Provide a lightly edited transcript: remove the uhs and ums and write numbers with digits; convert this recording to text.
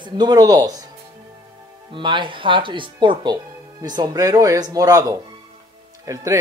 Número 2. My hat is purple. Mi sombrero es morado. El 3.